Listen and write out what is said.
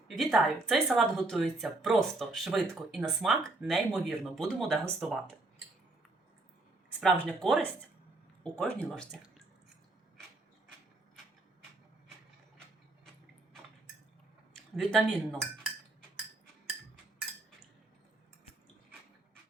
Вітаю! Цей салат готується просто, швидко і на смак неймовірно. Будемо дегустувати. Справжня користь у кожній ложці. Вітамінно.